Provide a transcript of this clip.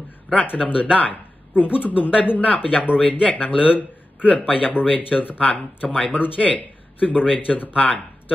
ราชดำเนินได้ กลุ่มผู้ชุมนุมได้มุ่งหน้าไปยังบริเวณแยกนางเลิ้งเคลื่อนไปยังบริเวณเชิงสะพานชมัยมรุเชษฐ์ซึ่งบริเวณเชิงสะพานเจ้า